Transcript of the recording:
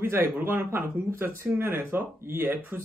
소비자의 물건을 파는 공급자 측면에서 이